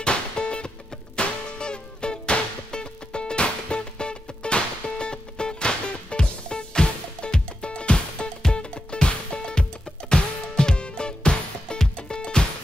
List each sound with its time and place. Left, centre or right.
0.0 s music: left